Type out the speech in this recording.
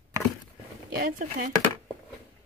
Yeah, it's okay.